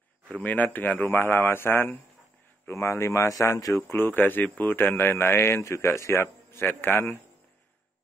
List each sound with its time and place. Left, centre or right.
0.3 s speech: centre
2.7 s speech: left
3.9 s speech: left